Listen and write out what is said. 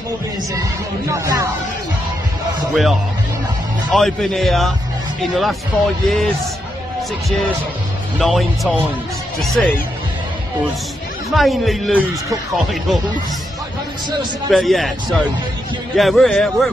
Not down. We are. I've been here in the last 5 years, 6 years, 9 times to see us mainly lose cup finals. But yeah, so yeah, we're here. We're at